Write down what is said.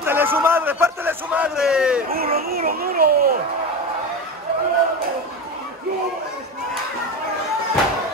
¡Pártele su madre! ¡Pártele su madre! ¡Duro, duro, duro!